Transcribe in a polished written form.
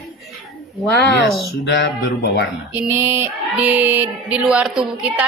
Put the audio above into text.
Wow. Dia sudah berubah warna. Ini di luar tubuh kita.